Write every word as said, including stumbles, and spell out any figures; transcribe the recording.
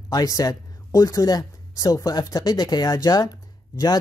I said. قلت له: سوف أفتقدك يا جاد. جاد.